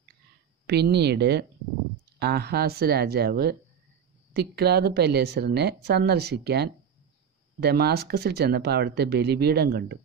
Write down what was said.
പിന്നീട് ആഹാസ് രാജാവ് തിഗ്ലാത്ത് പലേസറിനെ സന്ദർശിക്കാൻ ദമാസ്കസിൽ ചെന്നപ്പോൾ അവിടുത്തെ ബലിപീഠം കണ്ടു.